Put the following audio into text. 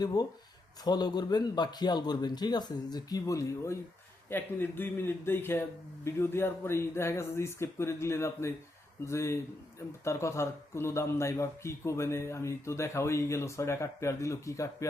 দেব, follow করবেন বা খেয়াল করবেন, ঠিক আছে? যে কি বলি, ওই 1 মিনিট 2 মিনিট দেখে ভিডিও দেওয়ার পরেই দেখা গেছে যে স্কিপ করে দিলেন আপনি, যে তার কথার কোনো দাম নাই বা কি করবেন, আমি তো দেখা হয়েই গেল, 6টা কাঠ পেয়ার দিল, কি কাঠ পেয়ার।